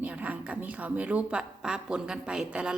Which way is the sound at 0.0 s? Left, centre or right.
Right.